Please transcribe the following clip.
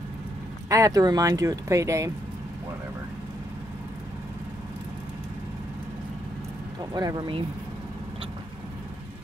I have to remind you it's payday. Whatever. But whatever me.